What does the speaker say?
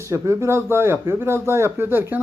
Yapıyor, biraz daha yapıyor, biraz daha yapıyor derken.